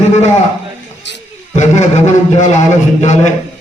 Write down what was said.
ఇది కూడా ప్రజలు గమనించాలి, ఆలోచించాలి.